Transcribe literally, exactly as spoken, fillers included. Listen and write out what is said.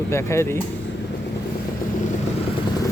দেখাই দিই।